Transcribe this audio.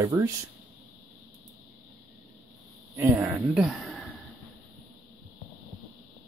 Drivers. And